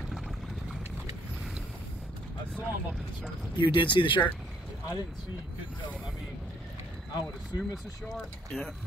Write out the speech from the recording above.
I saw him up in the surface. You did see the shark? I didn't see, you couldn't tell. I mean, I would assume it's a shark. Yeah.